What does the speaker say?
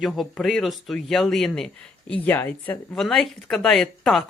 Приросту ялини яйця. Вона їх відкладає так.